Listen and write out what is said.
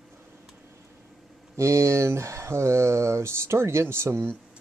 And started getting some